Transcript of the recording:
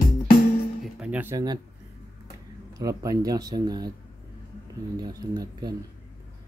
Panjang sangat. Kalau panjang sangat, panjang sangat kan.